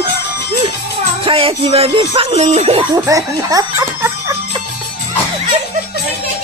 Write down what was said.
Khaya chiba bi pang nung nung.